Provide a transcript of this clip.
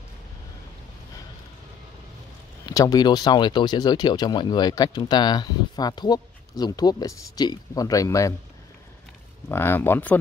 Trong video sau thì tôi sẽ giới thiệu cho mọi người cách chúng ta pha thuốc, dùng thuốc để trị con rầy mềm và bón phân.